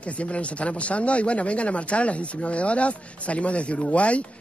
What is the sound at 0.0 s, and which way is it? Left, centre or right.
Speech, left.